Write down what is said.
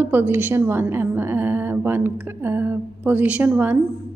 Position 1, position 1.